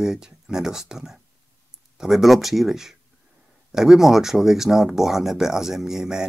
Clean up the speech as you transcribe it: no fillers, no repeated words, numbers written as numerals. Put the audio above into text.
Nedostane. To by bylo příliš. Jak by mohl člověk znát Boha nebe a země jménem?